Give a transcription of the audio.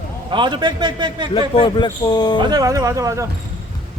아, 저 back, back, back, back. Black ball, black ball. 맞아, 맞아, 맞아, 맞아.